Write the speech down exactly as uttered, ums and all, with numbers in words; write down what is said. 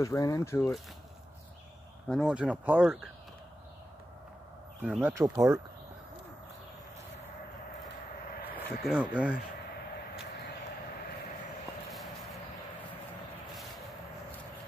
Just ran into it. I know it's in a park, in a metro park. Check it out, guys.